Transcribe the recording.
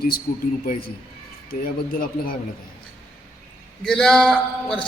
30 कोटी रुपयाची, तर याबद्दल आपलं काय म्हणत आहे? गेल्या वर्षी.